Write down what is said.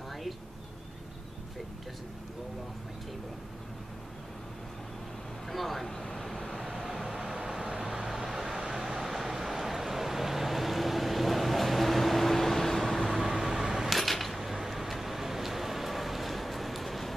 If it doesn't roll off my table. Come on.